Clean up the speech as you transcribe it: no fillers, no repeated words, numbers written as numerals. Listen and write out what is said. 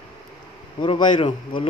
Huro bairu, bolu.